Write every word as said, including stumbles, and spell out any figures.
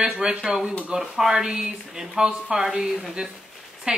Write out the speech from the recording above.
Dress retro. We would go to parties and host parties and just take